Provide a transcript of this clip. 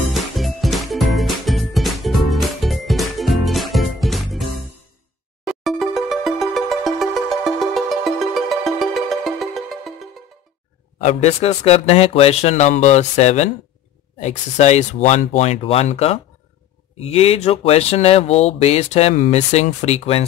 अब डिस्कस करते हैं question number 7 exercise 1.1 का। ये जो क्वेश्चन है वो बेस्ड है मिसिंग फ्रीक्वेंसी।